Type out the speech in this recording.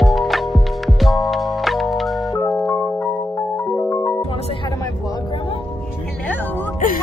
Want to say hi to my vlog, Grandma? Hello.